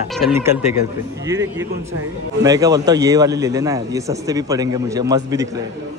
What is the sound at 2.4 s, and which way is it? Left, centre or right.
A man's voice, centre.